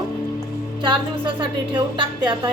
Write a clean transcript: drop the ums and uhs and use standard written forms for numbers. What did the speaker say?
4 दिवसासाठी ठेवून टाकते आता.